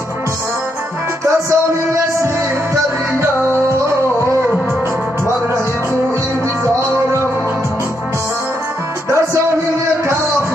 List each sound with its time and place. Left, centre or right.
1.2 s music: right
6.6 s music: right
9.1 s music: right